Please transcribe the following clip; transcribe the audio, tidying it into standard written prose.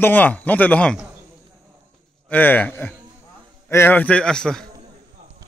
Dong a, nong te lo ham. Te asa.